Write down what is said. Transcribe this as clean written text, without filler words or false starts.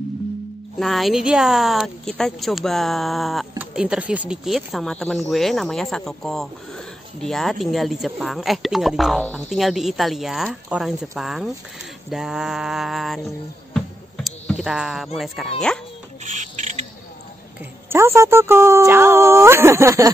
Nah, ini dia, kita coba interview sedikit sama temen gue namanya Satoko. Dia tinggal di Jepang, tinggal di Italia, orang Jepang. Dan kita mulai sekarang ya. Oke, ciao Satoko. Ciao.